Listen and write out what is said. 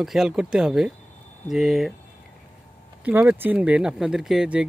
খেয়াল করতে হবে যে কিভাবে চিনবেন। আপনাদেরকে যে